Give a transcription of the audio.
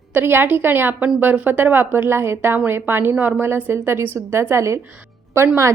तर या ठिकाणी आपण बर्फ तर वापरला आहे, त्यामुळे पाणी नॉर्मल असेल तरीसुद्धा चालेल, पण.